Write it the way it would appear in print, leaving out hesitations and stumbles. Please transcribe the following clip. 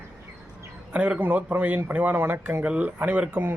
அனைவருக்கும் நோத் பரமையின் பணிவான வணக்கங்கள். அனைவருக்கும்.